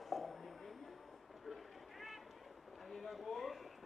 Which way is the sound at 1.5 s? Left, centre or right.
Centre.